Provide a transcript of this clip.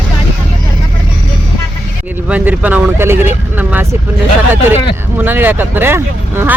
ಇಲ್ಲಿ ಬಂದಿರಿಪ್ಪ ನಾವು ಉಣ್ಕಲಿಗ್ರಿ. ನಮ್ಮ ಆಸಿ ಪುಣ್ಯ ಸಾಕತ್ತೀರಿ. ಮುನ್ನ ಹಿಡಿಯಾಕತ್ರಿ.